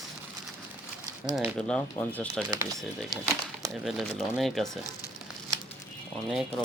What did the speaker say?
হ্যাঁ, এগুলো 50 টাকা পিসে। দেখেন অ্যাভেলেবেল অনেক আছে, অনেক।